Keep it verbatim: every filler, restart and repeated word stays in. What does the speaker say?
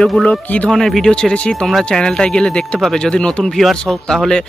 ভিডিওগুলো কী ধরনের ভিডিও ছেড়েছি তোমরা চ্যানেলটায় গেলে দেখতে পাবে। যদি নতুন ভিউয়ার্স হও তাহলে।